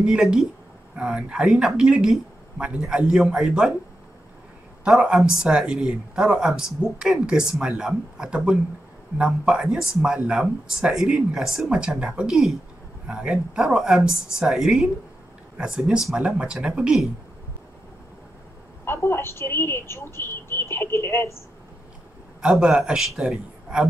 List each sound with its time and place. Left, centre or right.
0.0 s speech: centre
4.8 s speech: centre
18.9 s a woman's voice: left
22.4 s speech: centre